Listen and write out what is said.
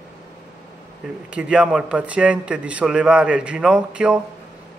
Chiediamo al paziente di sollevare il ginocchio.